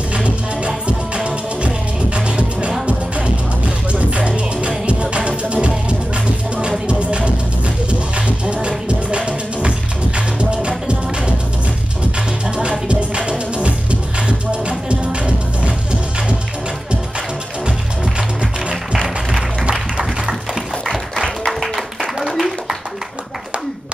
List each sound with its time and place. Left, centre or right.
0.1 s music: right
12.4 s music: right
20.0 s music: centre
21.2 s music: centre
22.3 s a sound: centre